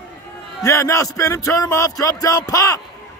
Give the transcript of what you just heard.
Yeah, now spin him, turn him off, drop down, pop.